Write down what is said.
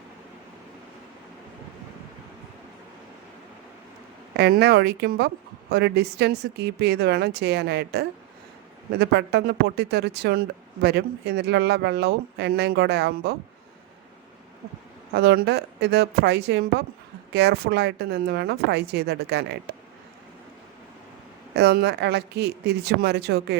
എണ്ണ ഒഴിക്കുമ്പം ഒരു distance keep ചെയ്ത് വേണം ചെയ്യാനായിട്ട്. ഇത് പെട്ടെന്ന് പൊട്ടിത്തെറിച്ചുകൊണ്ട് വരും ഇതിലുള്ള വെള്ളവും എണ്ണയും കൂടെ ആകുമ്പോൾ. അതുകൊണ്ട് ഇത് ഫ്രൈ ചെയ്യുമ്പം കെയർഫുള്ളായിട്ട് നിന്ന് വേണം ഫ്രൈ ചെയ്തെടുക്കാനായിട്ട്. ഇതൊന്ന് ഇളക്കി തിരിച്ചും മറിച്ചുമൊക്കെ.